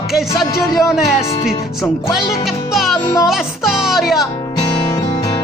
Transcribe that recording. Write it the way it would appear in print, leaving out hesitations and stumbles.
Che i saggi e gli onesti sono quelli che fanno la storia.